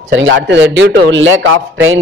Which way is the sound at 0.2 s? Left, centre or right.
Right.